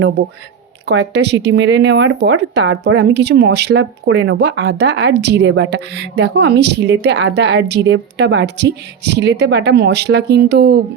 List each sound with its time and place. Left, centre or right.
0.9 s speech: right